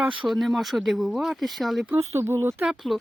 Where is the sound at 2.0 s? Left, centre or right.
Right.